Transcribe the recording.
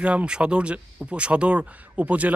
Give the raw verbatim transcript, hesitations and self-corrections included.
সদর সদর উপজেলা।